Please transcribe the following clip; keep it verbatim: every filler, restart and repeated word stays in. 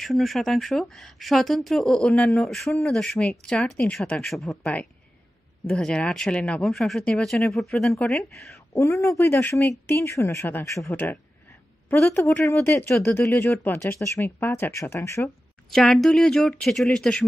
শূন্য শতাংশ, স্বতন্ত্র ও অন্যান্য শূন্য দশমিক চার তিন শতাংশ ভোট পায়। দু হাজার আট সালের নবম সংসদ নির্বাচনে ভোট প্রদান করেন উননব্বই দশমিক তিন শূন্য শতাংশ ভোটার। প্রদত্ত ভোটের মধ্যে চোদ্দ দলীয় জোট পঞ্চাশ দশমিক পাঁচ আট শতাংশ, চার দলীয় জোট ছেচল্লিশ দশমিক।